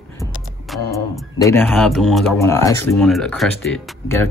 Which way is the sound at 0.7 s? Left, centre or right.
Centre.